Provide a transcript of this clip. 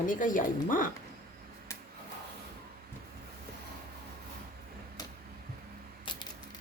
อันนี้ก็ใหญ่มาก